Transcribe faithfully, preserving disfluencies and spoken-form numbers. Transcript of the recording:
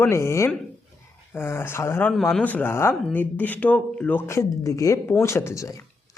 জীবনে সাধারণ মানুষরা নির্দিষ্ট লক্ষ্যের দিকে পৌঁছাতে চায়।